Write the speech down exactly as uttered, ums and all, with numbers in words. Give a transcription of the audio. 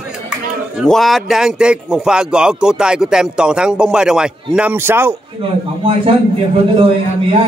Quá đáng tiếc, một pha gõ cổ tay của Tem Toàn Thắng, bóng bay ra ngoài. Năm sáu. Rồi bóng ngoài sân, điểm số cho đội Mỹ Anh.